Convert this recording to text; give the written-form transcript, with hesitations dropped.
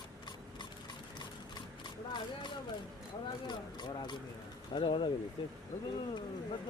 थोड़ा आगे आ जाओ भाई, और आगे आओ। और आगे नहीं। अरे और आगे नहीं।